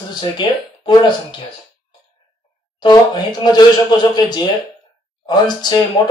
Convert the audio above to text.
છે કે પૂર્ણ સંખ્યા છે. તો અહીં તમે જોઈ શકો છો કે જે અંશ છે એ મોટો.